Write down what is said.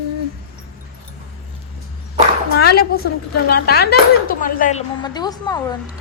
मग आल्यापासून आता अंदाज होईल तुम्हाला जायला मम्मा, दिवस मावळण.